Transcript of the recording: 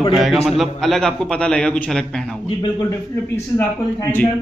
आएगा, मतलब अलग आपको पता लगेगा कुछ अलग पहना हुआ। जी बिल्कुल, डिफरेंट पीसेस आपको दिखाएंगे।